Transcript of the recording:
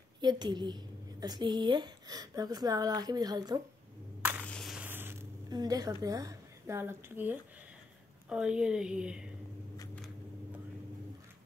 ये तीली असली ही है। मैं आपको इसमें आग लगा के भी दिखा देता हूँ। देख सकते हैं आग लग चुकी है। और ये देखिए।